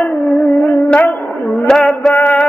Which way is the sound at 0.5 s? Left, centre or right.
Left.